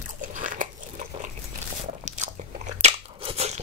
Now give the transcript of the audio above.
(no speech)